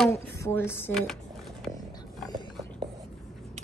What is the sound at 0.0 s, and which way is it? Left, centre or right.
Speech, centre.